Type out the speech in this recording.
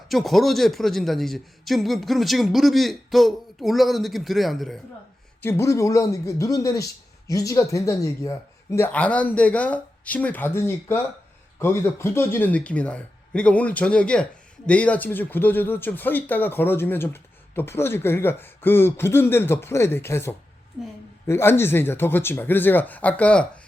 좀 걸어줘야 풀어진다는 얘기지. 지금 그러면 지금 무릎이 더 올라가는 느낌 들어요, 안 들어요? 들어요. 지금 무릎이 올라가는 그 누른 데는 유지가 된다는 얘기야. 근데 안 한 데가 힘을 받으니까 거기서 굳어지는 느낌이 나요. 그러니까 오늘 저녁에 내일 아침에 좀 굳어져도 좀 서 있다가 걸어주면 좀 더 풀어질 거예요. 그러니까 그 굳은 데를 더 풀어야 돼, 계속. 네. 앉으세요, 이제 더 걷지 마. 그래서 제가 아까.